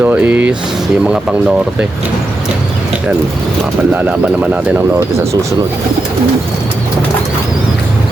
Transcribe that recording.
Ito is yung mga pang norte. Yan, mga panlalaban naman natin ng norte sa susunod.